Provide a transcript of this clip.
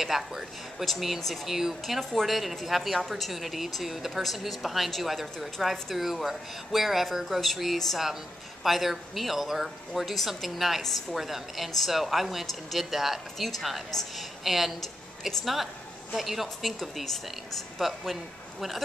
It backward, which means if you can't afford it and if you have the opportunity to, the person who's behind you, either through a drive-through or wherever, groceries, buy their meal or do something nice for them. And so I went and did that a few times. And it's not that you don't think of these things, but when other